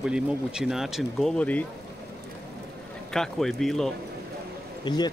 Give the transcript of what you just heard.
Najbolji mogući način govori kako je bilo ljeto.